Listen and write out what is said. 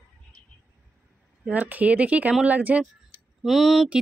এবার খেয়ে দেখি কেমন লাগছে। কি।